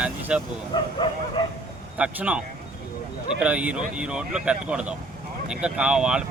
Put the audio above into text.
Brandy shop తక్షణం ఇక్కడ ఈ రోడ్లో పెట్టకూడదు. ఇంకా వాళ్ళ.